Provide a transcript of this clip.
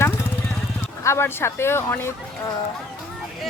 আবার সাথে অনেক।